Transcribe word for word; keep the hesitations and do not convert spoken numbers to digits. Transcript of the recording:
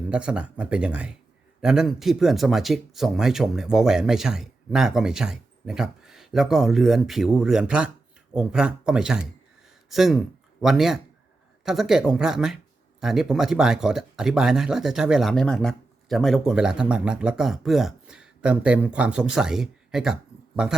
ลักษณะมันเป็นยังไง ดังนั้นที่เพื่อนสมาชิกส่งมาให้ชมเนี่ยวอแหวนไม่ใช่ หน้าก็ไม่ใช่นะครับ แล้วก็เรือนผิวเรือนพระองค์พระก็ไม่ใช่ ซึ่งวันนี้ ท่านสังเกตองค์พระไหมอันนี้ผมอธิบายขออธิบายนะแล้วจะใช้เวลาไม่มากนัก จะไม่รบกวนเวลาท่านมากนัก แล้วก็เพื่อเติมเต็มความสงสัยให้กับบางท่าน